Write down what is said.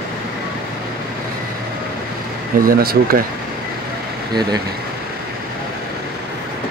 ये जना सूख है, ये देखें।